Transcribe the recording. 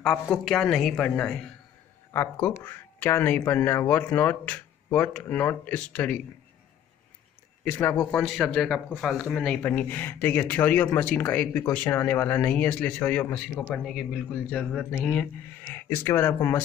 आपको क्या नहीं पढ़ना है, आपको क्या नहीं पढ़ना है, what not study. इसमें आपको कौन सी सब्जेक्ट आपको फालतू में नहीं पढ़नी। देखिए theory of machine का एक भी क्वेश्चन आने वाला नहीं है, इसलिए theory of machine को पढ़ने की बिल्कुल ज़रूरत नहीं है। इसके बाद आपको।